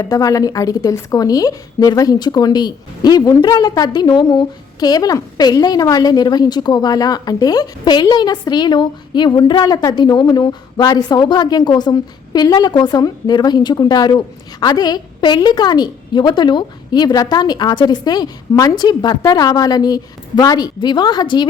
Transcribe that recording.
పెద్దవాళ్ళని అడిగి తెలుసుకొని నిర్వహించుకోండి. ఈ ఉండ్రాళ్ళ తద్ది నోము కేవలం పెళ్ళైన వాళ్లే నిర్వహించుకోవాలా అంటే, పెళ్ళైన స్త్రీలు ఈ ఉండ్రాళ్ళ తద్ది నోమును వారి సౌభాగ్యం కోసం, పిల్లల కోసం నిర్వహించుకుంటారు. అదే పెళ్లి కాని యువతులు ఈ వ్రతాన్ని ఆచరిస్తే మంచి భర్త రావాలని, వారి వివాహ జీవిత